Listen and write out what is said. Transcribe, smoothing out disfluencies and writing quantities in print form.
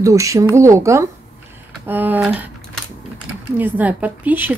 Предыдущим влогом, не знаю, подписчица.